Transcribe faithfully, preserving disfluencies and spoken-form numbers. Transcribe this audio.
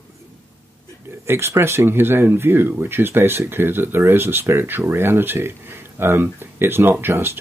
Expressing his own view, which is basically that there is a spiritual reality. Um, it's not just